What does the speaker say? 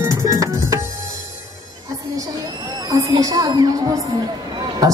Ashlesha Avinash Bhosale.